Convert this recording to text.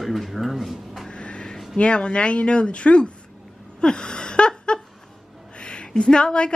You were German. Yeah, well now you know the truth. It's not like